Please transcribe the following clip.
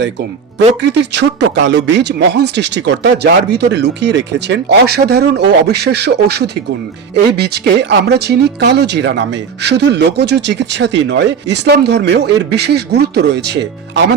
আলাইকুম। প্রকৃতির ছোট্ট কালো বীজ মহান সৃষ্টিকর্তা যার ভিতরে লুকিয়ে রেখেছেন অসাধারণ ও অবিশ্বাস্য ঔষধি গুণ। এই বীজকে আমরা চিনি কালো জিরা নামে। শুধু লোকজ চিকিৎসাতেই নয়, ইসলাম ধর্মেও এর বিশেষ গুরুত্ব রয়েছে।